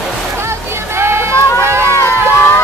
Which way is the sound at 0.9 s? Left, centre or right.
Right.